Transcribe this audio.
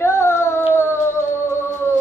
No.